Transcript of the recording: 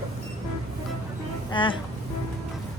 อ่ะ